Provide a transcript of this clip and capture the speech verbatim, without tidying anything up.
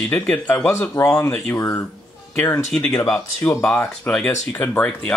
You did get, I wasn't wrong that you were guaranteed to get about two a box, but I guess you could break the